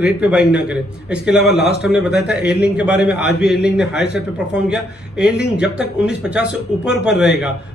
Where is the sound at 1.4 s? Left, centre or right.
Left.